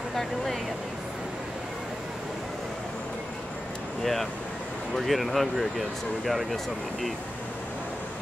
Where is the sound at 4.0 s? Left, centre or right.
Centre.